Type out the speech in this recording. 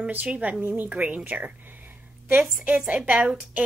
Mystery by Mimi Granger. This is about